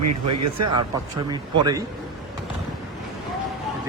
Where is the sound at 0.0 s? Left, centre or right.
Right.